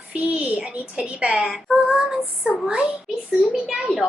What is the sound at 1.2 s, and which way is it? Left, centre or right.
A woman's voice, centre.